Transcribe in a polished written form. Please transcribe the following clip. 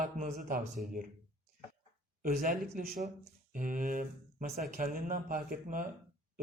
Bakmanızı tavsiye ediyorum. Özellikle şu mesela kendinden park etme.